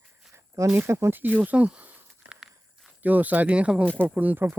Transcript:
ตอนนี้ครับผมที่อยู่ช่อง โจสายดีนะครับผมขอบคุณพระ